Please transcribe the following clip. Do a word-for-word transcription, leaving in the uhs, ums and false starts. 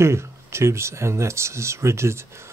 Two tubes, and that's as rigid.